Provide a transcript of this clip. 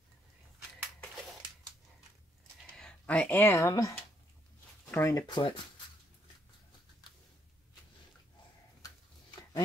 I am going to put